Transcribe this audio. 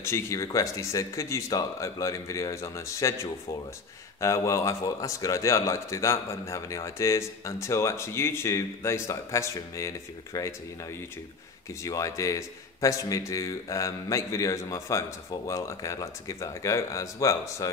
Cheeky request. He said, could you start uploading videos on a schedule for us? Well, I thought, that's a good idea. I'd like to do that, but I didn't have any ideas until actually YouTube, they started pestering me. And if you're a creator, you know YouTube gives you ideas. Pestering me to make videos on my phone. So I thought, well, okay, I'd like to give that a go as well. So